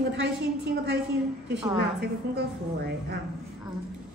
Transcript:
个胎心，听个胎心就行了，测个宫高腹围啊。嗯。